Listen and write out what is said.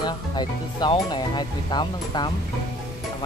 Ngày thứ sáu ngày 28 tháng 8.